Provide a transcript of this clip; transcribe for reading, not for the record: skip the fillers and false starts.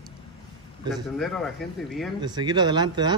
De atender a la gente bien. De seguir adelante, ¿ah?